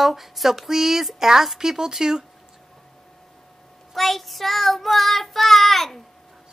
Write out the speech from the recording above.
So please ask people to play so more fun.